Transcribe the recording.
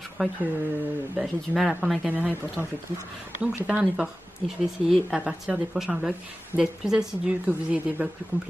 Je crois que j'ai du mal à prendre la caméra et pourtant je kiffe. Donc je vais faire un effort et je vais essayer à partir des prochains vlogs d'être plus assidue, que vous ayez des vlogs plus complets.